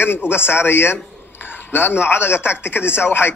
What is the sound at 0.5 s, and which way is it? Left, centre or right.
A man's voice, left.